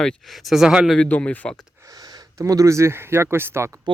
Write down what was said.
Це загальновідомий факт. Тому, друзі, якось так.